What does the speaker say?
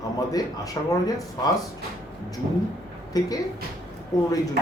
আমাদের আশা করা যায় 1 জুন থেকে 15ই জুন।